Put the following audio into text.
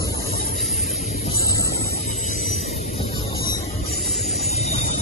(no speech)